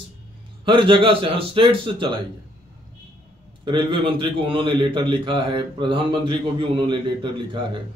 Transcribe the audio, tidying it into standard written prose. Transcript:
हर जगह से, हर स्टेट से चलाई जाए। रेलवे मंत्री को उन्होंने लेटर लिखा है, प्रधानमंत्री को भी उन्होंने लेटर लिखा है।